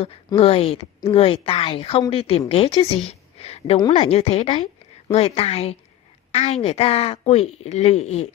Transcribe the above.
Người tài không đi tìm ghế chứ gì. Đúng là như thế đấy. Người tài ai người ta quỵ lụy.